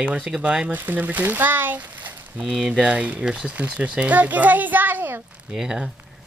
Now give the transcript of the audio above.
You want to say goodbye, Munchkin number 2? Bye. And your assistants are saying goodbye. Look, he's on him. Yeah.